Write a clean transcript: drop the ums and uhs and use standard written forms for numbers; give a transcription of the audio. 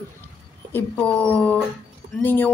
இப்போது நீங்கள்.